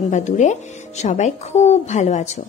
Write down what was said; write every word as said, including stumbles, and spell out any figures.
বা দূরে সবাই খুব ভালো আছো।